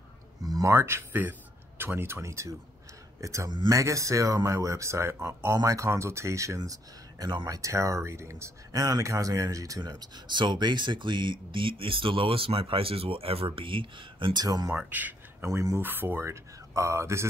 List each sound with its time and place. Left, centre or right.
0.4 s a sound: right
1.8 s speech: right
3.4 s speech: right
3.7 s speech: right
8.7 s speech: right
9.8 s speech: right
14.4 s speech: right
14.7 s speech: right
15.4 s speech: right
15.8 s speech: right
16.3 s speech: right